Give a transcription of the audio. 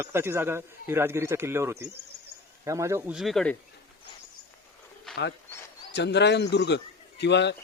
तख्ताची जागा ही राजगिरीच्या किल्ल्यावर होती. ह्या माझ्या उजवीकडे हा चंद्रायन दुर्ग किंवा